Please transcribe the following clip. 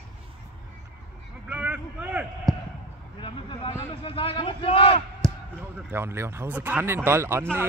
Ja, und Leon Hause kann den Ball annehmen.